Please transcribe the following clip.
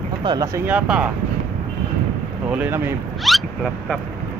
Ata, lasing yata. Uli na may Laptop.